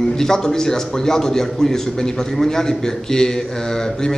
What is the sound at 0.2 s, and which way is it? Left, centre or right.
A man's voice, centre.